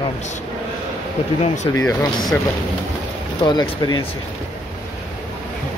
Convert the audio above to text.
Vamos, continuamos el video, vamos a hacerlo toda la experiencia.